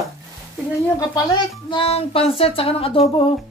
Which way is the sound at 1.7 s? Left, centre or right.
Left.